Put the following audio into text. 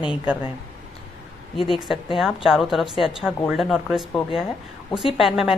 नहीं कर रहे हैं। ये देख सकते हैं आप, चारों तरफ से अच्छा गोल्डन और क्रिस्प हो गया है। उसी पैन में मैंने